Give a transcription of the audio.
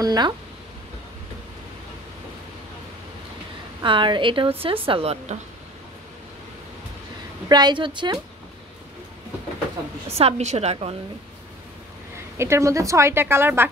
ওড়না, আর এটা হচ্ছে সালোয়ারটা। প্রাইস হচ্ছে 2600 টাকা অনলি। এটার মধ্যে 6টা কালার বাকি।